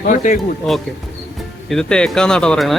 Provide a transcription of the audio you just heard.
Okay, ഇത് തേക്കാന്നാട്ടോ പറയണേ.